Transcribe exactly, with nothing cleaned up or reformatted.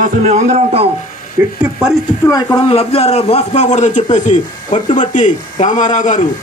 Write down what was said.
మేమందరం ఉంటాం. ఎట్టి పరిస్థితుల్లో ఇక్కడ ఉన్న లబ్ధిదారులు మోసపోకూడదని చెప్పేసి పట్టుబట్టి రామారావు గారు.